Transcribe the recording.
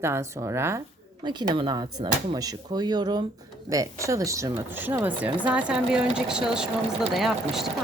Sonra makinemin altına kumaşı koyuyorum ve çalıştırma tuşuna basıyorum. Zaten bir önceki çalışmamızda da yapmıştık.